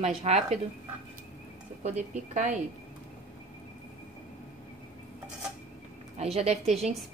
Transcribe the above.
Mais rápido, pra poder picar ele. Aí já deve ter gente se